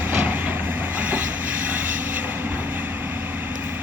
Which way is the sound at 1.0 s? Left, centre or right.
Right.